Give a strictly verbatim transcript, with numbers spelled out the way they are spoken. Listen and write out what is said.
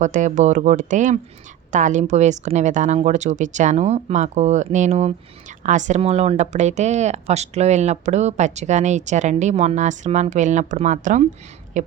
పోతే బోరు కొడితే తాలింపు వేసుకునే విధానం కూడా చూపించాను. మాకు నేను ఆశ్రమంలో ఉన్నప్పుడైతే ఫస్ట్లో వెళ్ళినప్పుడు పచ్చిగానే ఇచ్చారండి. మొన్న ఆశ్రమానికి వెళ్ళినప్పుడు మాత్రం.